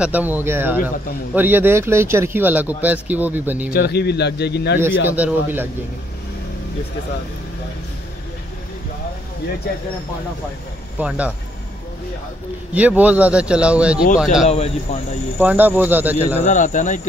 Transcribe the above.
खत्म हो गया यार। और ये देख लो, ये चरखी वाला कुप्पा है, इसकी वो भी बनी हुई है। चरखी भी लग जाएगी, नट भी इसके अंदर वो भी लग जाएंगे इसके साथ। ये चेक करें पांडा 5 पांडा, ये बहुत ज्यादा चला हुआ है जी। पांडा चला हुआ है जी, पांडा, ये पांडा बहुत ज्यादा चला नजर आता है ना।